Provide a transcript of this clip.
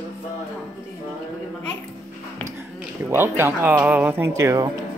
You're welcome. Oh, thank you.